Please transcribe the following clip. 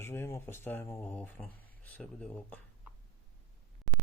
Жуємо, поставимо в гофру. Все буде ок.